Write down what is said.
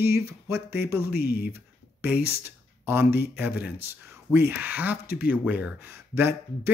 What they believe based on the evidence. We have to be aware that